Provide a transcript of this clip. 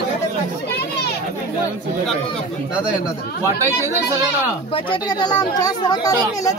वाटायचे ना सगळ्यांना. बचत गटाला आमच्या सहकार्य केलं.